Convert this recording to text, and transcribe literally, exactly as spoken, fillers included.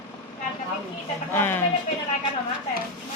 กันกับพี่แต่แต่ก่อนไม่ได้เป็นอะไรกันหรอกนะแต่